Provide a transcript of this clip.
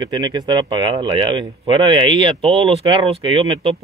Que tiene que estar apagada la llave. Fuera de ahí, a todos los carros que yo me topo.